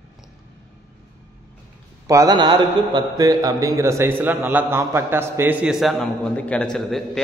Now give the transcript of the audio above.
16க்கு 10 அப்படிங்கிற சைஸில் நல்லா காம்பேக்டாக ஸ்பேசியஸாக நமக்கு வந்து கிடச்சிருது.